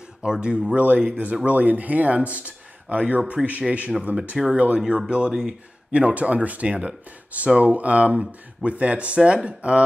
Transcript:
Or does it really enhanced your appreciation of the material and your ability, you know, to understand it? So with that said,